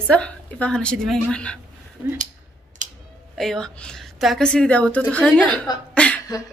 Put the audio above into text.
Ifaa kana shidimee himan. Aywa. Ta akkasii daawwattoota keenya.